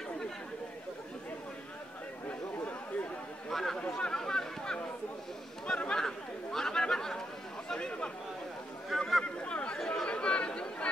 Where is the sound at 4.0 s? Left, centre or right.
Centre.